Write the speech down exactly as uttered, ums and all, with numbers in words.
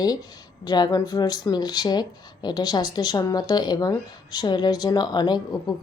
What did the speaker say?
Dragon fruits milkshake এটা স্বাস্থ্যসম্মত এবং শরীরের জন্য অনেক উপকারী।